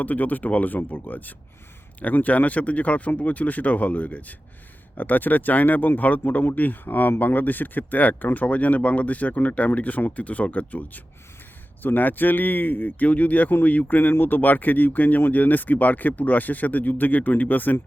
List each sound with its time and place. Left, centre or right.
0.0 s speech: left